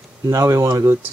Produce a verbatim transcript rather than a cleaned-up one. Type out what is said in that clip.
Now we want to go to